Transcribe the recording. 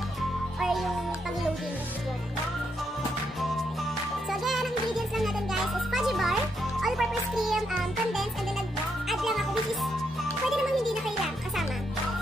Or yung pag-loading yun. So again, ang ingredients lang natin guys is Fudgee Barr, all-purpose cream, condensed, and then nag-add lang ako, which is pwede namang hindi na kailangan kasama.